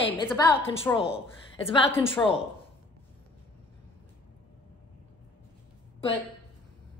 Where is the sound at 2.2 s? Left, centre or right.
Centre.